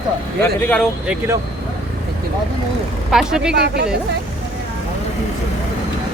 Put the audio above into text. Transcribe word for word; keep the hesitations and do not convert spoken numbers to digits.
किती करू? एक किलो. पाचशे रुपये किलो आहे ना?